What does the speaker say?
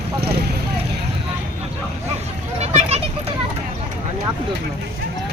आणि अकलूज.